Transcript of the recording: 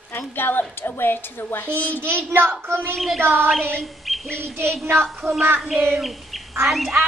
And galloped away to the west. He did not come in the dawning, he did not come at noon, and